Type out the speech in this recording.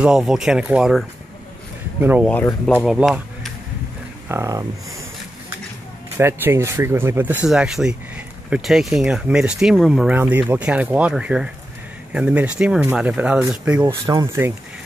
Is all volcanic water, mineral water, blah, blah, blah. That changes frequently, but this is actually, they're taking made a steam room around the volcanic water here, and they made a steam room out of it, out of this big old stone thing.